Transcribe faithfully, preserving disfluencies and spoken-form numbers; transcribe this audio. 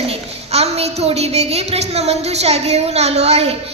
आम्ही थोडी वेगळी प्रश्नमंजुषा घेऊन आलो आहे.